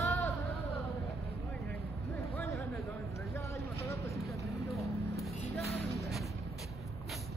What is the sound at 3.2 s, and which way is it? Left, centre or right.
Vehicle, centre.